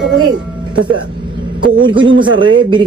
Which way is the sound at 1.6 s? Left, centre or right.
Centre.